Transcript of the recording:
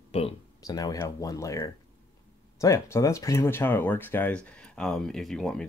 Boom. So now we have one layer. So yeah, so that's pretty much how it works, guys. If you want me